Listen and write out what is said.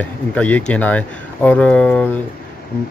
इनका ये कहना है। और।